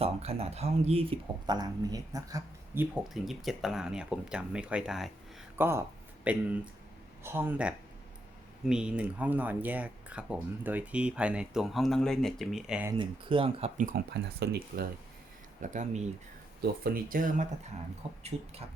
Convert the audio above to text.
2 ขนาดห้อง 26 ตารางเมตรนะครับ 26ถึง27 ตารางเนี่ยผมจำไม่ค่อยได้ ก็เป็น ห้องแบบ มี 1 ห้องนอนแยกครับผม โดยที่ภายในตัวห้องนั่งเล่นเนี่ยจะมีแอร์1เครื่องครับ เป็นของ Panasonic เลย แล้วก็มีตัวเฟอร์นิเจอร์มาตรฐานครบชุดครับ